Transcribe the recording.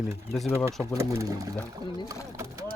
বেশিরভাগ সবগুলো মুই নিয়ে নিলি, যা।